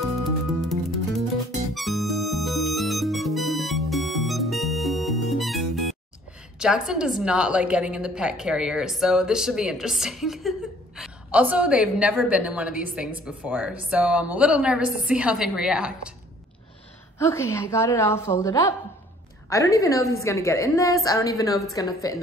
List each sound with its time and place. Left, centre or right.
0.2 s music: centre
6.6 s a woman's voice: centre
17.2 s a woman's voice: centre